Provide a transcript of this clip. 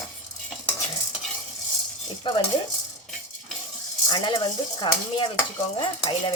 இப்போ வந்து அனலை வந்து கம்மியாக வச்சுக்கோங்க, ஹையில்.